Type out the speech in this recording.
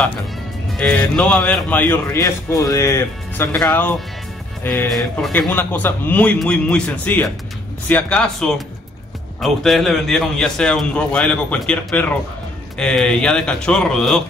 Sacan. No va a haber mayor riesgo de sangrado, porque es una cosa muy, muy, muy sencilla. Si acaso a ustedes le vendieron ya sea un Rottweiler o cualquier perro ya de cachorro de 2,